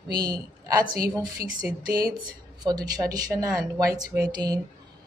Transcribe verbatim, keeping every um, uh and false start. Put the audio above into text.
We had to even fix a date for the traditional and white wedding.